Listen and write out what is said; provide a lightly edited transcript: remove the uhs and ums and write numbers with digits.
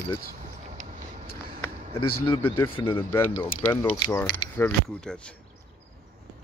It. And it's a little bit different than a Bandogge. Bandogges are very good at.